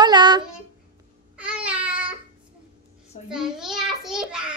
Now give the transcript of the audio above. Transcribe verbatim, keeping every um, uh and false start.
Hola. Hola. Soy Soy Mía Silva.